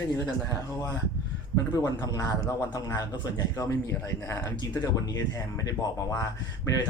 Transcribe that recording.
ค่นี้แล้วกันนะฮะเพราะว่ามันก็เป็นวันทำงานแล้ววันทำงานก็ส่วนใหญ่ก็ไม่มีอะไรนะฮะจริงๆถ้าเกิดวันนี้ไอ้แทนไม่ได้บอกมาว่าไม่ได้ไป